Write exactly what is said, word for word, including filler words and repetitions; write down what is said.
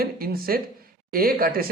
In set A Cartesian.